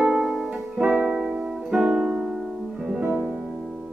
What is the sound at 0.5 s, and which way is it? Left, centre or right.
Music, centre.